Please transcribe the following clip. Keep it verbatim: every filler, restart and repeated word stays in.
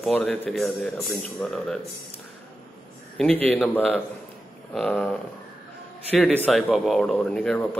போகிறதே தெரியாது அப்படின்னு சொல்லுவார் அவர். இன்றைக்கி நம்ம ஷீரடி சாய்பாபாவோட ஒரு நிகழ்வை.